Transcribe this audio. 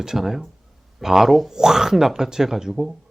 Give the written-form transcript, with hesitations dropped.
그렇잖아요? 바로 확 낚아채 가지고